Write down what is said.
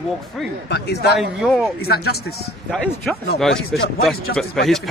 Walk free. But is that justice? That is just. No, what is justice? But his